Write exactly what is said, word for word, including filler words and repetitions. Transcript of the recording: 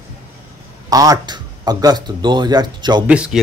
आठ अगस्त दो हज़ार चौबीस की।